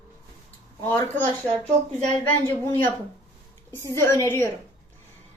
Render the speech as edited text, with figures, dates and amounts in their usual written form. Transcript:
Arkadaşlar, çok güzel. Bence bunu yapın. Size öneriyorum.